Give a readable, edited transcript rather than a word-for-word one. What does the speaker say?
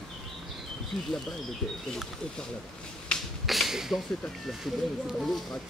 Vu de là-bas, elle est par là-bas. Dans cet axe-là, c'est bon, mais c'est dans l'autre axe.